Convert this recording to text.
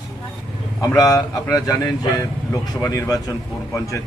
আপনারা জানেন যে লোকসভা নির্বাচন, পৌর পঞ্চায়েত।